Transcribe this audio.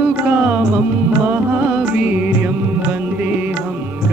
कामं महावीर्यं वन्देऽहं।